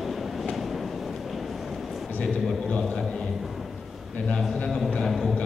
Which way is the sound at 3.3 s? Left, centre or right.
Centre.